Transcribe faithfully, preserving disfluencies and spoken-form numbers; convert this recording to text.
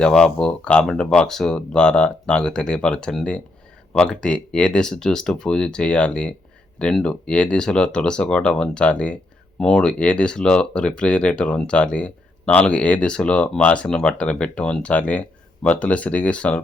జవాబు comment box ద్వారా నాకు తెలియపరచండి. ఒకటి, ఏ దిశ చూస్తూ పూజ చేయాలి? రెండు, ఏ దిశలో తులసి కోట ఉంచాలి? మూడు, ఏ దిశలో రిఫ్రిజిరేటర్ ఉంచాలి? నాలుగు, ఏ దిశలో మాసిన బట్టలు పెట్టి ఉంచాలి? భక్తులు శ్రీకృష్ణ.